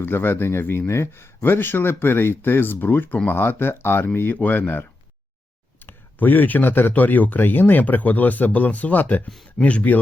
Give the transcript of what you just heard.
Для ведення війни, вирішили перейти з Збруч помагати армії УНР. Воюючи на території України, їм приходилося балансувати між білими.